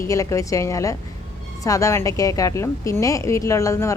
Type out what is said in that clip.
തീയലൊക്കെ വെച്ച് കഴിഞ്ഞാൽ സാധാ വെണ്ടയ്ക്കയെക്കാട്ടിലും. പിന്നെ വീട്ടിലുള്ളതെന്ന്.